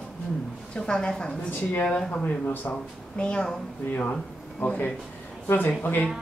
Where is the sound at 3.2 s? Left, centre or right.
Centre.